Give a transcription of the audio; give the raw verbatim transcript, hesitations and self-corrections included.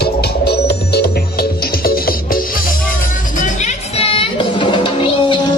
Jackson.